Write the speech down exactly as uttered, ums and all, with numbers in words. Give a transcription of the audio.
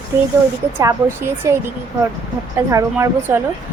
তো এই যে ওইদিকে চা বসিয়েছে, এইদিকে ঘর ঘরটা ঝাড়ু মারবো, চলো।